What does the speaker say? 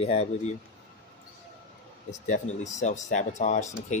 Have with you. It's definitely self-sabotage. Some cases.